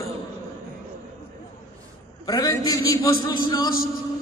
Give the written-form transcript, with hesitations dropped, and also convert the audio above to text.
Preventivní poslušnost.